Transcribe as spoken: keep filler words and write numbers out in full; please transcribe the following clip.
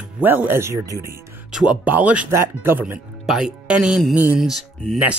Well as your duty to abolish that government by any means necessary.